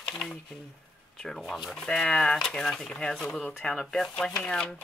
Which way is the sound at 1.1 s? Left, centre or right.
Centre.